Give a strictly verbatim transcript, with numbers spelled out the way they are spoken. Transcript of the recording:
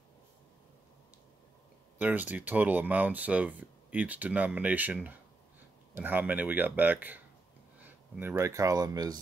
There's the total amounts of each denomination and how many we got back. And the right column is